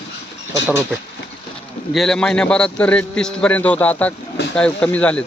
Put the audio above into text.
17 रुपये. गेल्या महिन्याभरात तर रेट 30 पर्यंत होता, आता काय कमी झाले.